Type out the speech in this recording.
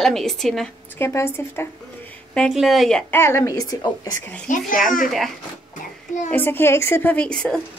Allermest til, Tina? Skal jeg børste efter? Hvad glæder jeg allermest til? Åh, jeg skal da lige fjerne det der. Ja, så kan jeg ikke sidde på WC'et.